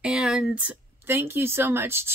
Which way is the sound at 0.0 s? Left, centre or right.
Centre.